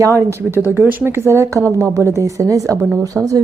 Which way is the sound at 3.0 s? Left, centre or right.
Right.